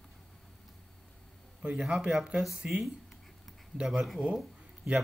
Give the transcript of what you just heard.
और यहाँ पे आपका COO, या।